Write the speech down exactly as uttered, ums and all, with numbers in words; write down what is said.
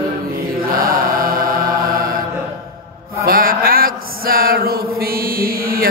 Fa aksaru.